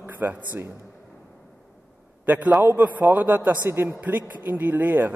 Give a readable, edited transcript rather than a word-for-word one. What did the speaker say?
Rückwärts sehen. Der Glaube fordert, dass sie den Blick in die Leere.